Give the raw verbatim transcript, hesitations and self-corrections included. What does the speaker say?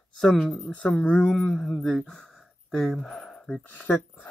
Some some room. They they they check.